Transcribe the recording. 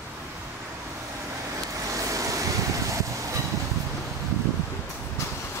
(no speech)